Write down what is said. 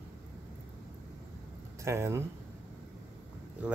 10,